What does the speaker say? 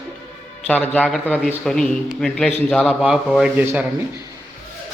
చాలా జాగ్రత్తగా తీసుకొని వెంటిలేషన్ చాలా బాగా ప్రొవైడ్ చేశారండి.